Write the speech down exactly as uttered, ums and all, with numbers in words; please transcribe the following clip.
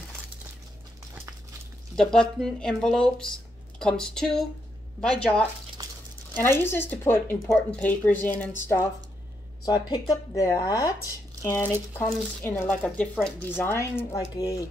The button envelopes comes two by Jot. And I use this to put important papers in and stuff. So I picked up that, and it comes in a, like a different design, like a